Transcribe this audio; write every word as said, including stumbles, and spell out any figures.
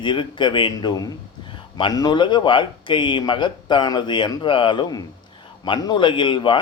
இருக்க வேண்டும். மண்ணுலக வாழ்க்கை மகத்தானது என்றாலும் மண்ணுலகில்.